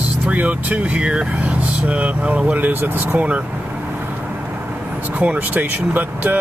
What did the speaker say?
It's 3:02 here, so I don't know what it is at this corner station, but